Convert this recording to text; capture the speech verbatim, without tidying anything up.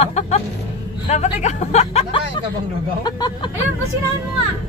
Dapat ikaw. Nakain ka bang lugaw? Ayun, businahan mo nga.